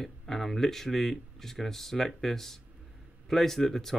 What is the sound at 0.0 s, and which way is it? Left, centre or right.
Speech, centre.